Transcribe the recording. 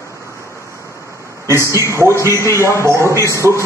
इसकी खोज की थी। यह बहुत ही सूक्ष्म।